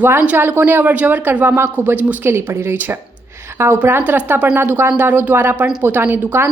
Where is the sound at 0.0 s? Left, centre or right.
Right.